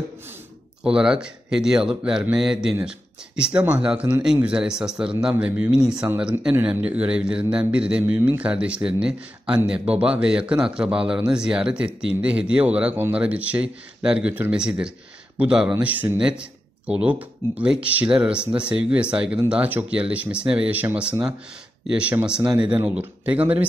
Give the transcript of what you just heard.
Olarak hediye alıp vermeye denir. İslam ahlakının en güzel esaslarından ve mümin insanların en önemli görevlerinden biri de mümin kardeşlerini, anne, baba ve yakın akrabalarını ziyaret ettiğinde hediye olarak onlara bir şeyler götürmesidir. Bu davranış sünnet olup ve kişiler arasında sevgi ve saygının daha çok yerleşmesine ve yaşamasına neden olur. Peygamberimiz